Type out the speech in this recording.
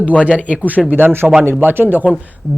2021-এর বিধানসভা নির্বাচন, যখন